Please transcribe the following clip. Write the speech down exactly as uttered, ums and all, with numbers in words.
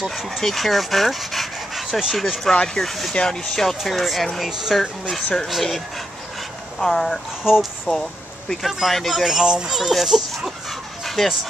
To take care of her. So she was brought here to the Downey shelter, and we certainly, certainly are hopeful we can find a good home for this this.